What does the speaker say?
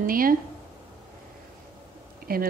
In there, and